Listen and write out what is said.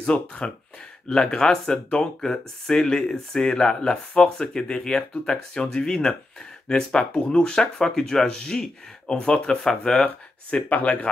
Autres. La grâce, donc, c'est la force qui est derrière toute action divine, n'est-ce pas? Pour nous, chaque fois que Dieu agit en votre faveur, c'est par la grâce.